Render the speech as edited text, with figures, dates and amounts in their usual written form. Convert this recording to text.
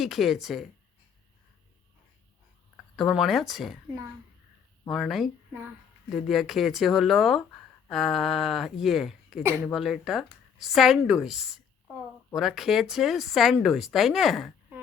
খেয়েছে তোমার মনে আছে? না। মনে নাই? না। দিদিয়া খেয়েছে হলো ইয়ে কি জানি বলে এটা, স্যান্ডউইচ। ও। ওরা খেয়েছে স্যান্ডউইচ, তাই না?